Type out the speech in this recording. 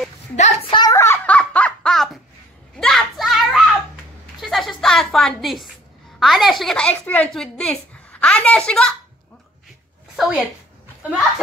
That's a wrap! That's a wrap! She said she start from this. And then she get an experience with this. And then she go. So wait. Let me ask.